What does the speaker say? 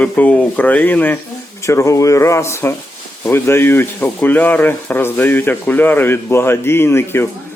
ВПО України в черговий раз видають окуляри, роздають окуляри від благодійників.